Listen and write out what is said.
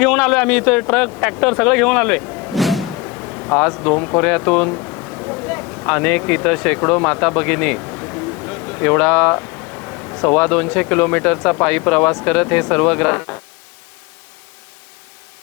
घेऊन आलोय आम्ही इथे, ट्रक, ट्रॅक्टर सगळं घेऊन आलोय. आज धोमखोऱ्यातून अनेक इथं शेकडो माता भगिनी एवढा 225 किलोमीटरचा पायी प्रवास करत हे सर्व.